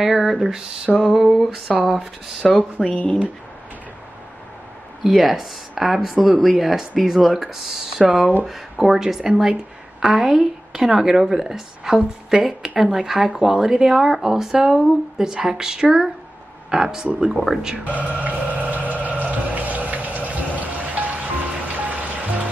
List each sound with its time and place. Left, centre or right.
0.0 s a woman's voice: centre
5.0 s a woman's voice: centre
17.8 s a sound: right
19.5 s music: right